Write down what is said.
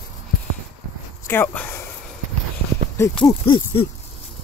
Scout. Hey, ooh, ooh, ooh.